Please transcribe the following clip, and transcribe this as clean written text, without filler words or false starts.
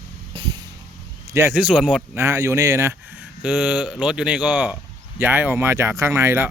แยกชิ้นส่วนหมดนะฮะอยู่นี่นะคือรถอยู่นี่ก็ย้ายออกมาจากข้างในแล้ว